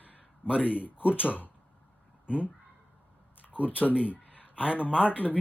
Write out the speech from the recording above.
మరి కూర్చో, కూర్చొని ఆయన మాటలు.